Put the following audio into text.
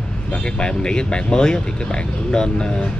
Và các bạn, mình nghĩ các bạn mới thì các bạn cũng nên.